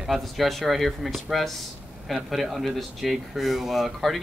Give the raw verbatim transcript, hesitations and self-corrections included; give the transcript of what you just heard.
Got this dress shirt right here from Express. Gonna put it under this J. Crew uh, cardigan.